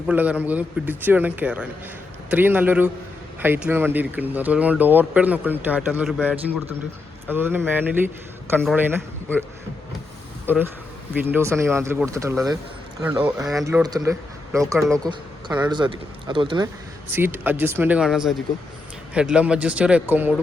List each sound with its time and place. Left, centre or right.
0.1 s a man's voice: centre
10.4 s a man's voice: centre